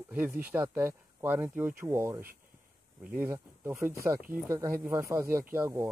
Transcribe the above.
Resiste até 48 horas, beleza? Então, feito isso aqui, o que é que a gente vai fazer aqui agora?